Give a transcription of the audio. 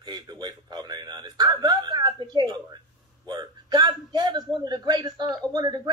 Paved the way for Power 99. It's I love Cosmic Kev. Word. Cosmic Kev is one of the greatest.